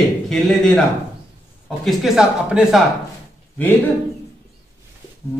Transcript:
खेलने देना, और किसके साथ? अपने साथ, विद।